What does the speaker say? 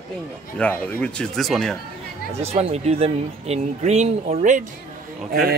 Yeah, which is this one here. This one we do them in green or red. Okay.